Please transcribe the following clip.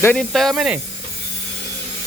เดินอินเตอร์ไหมนี่?